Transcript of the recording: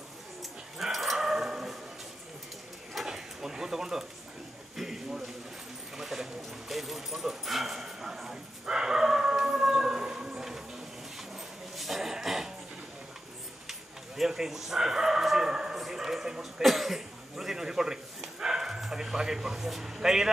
ಒಂದು ಹೂ ತಗೊಂಡು ಮತ್ತೆ ಕೈ ಹೂ ಇಟ್ಕೊಂಡು ದೇವ್ರ ಕೈ ಮುಟ್ಸ್ಬಿಟ್ಟು ತುಳಸಿ ದೇವ್ರ ಕೈ ಮುಟ್ಸಿ ಕೈ ತುಳಸಿ ನೀವು ಹಿಡ್ಕೊಡ್ರಿ, ಹಾಗೆ ಇಟ್ಕೊಡ್ರಿ ಕೈ.